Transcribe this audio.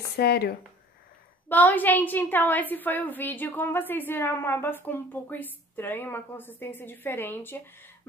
Sério. Bom, gente, então esse foi o vídeo. Como vocês viram, a muamba ficou um pouco estranha, uma consistência diferente.